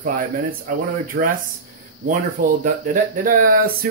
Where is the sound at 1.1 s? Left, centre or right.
Right.